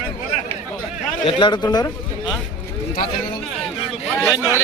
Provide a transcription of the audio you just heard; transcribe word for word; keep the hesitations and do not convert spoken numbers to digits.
ఎట్లా అడుగుతున్నారు?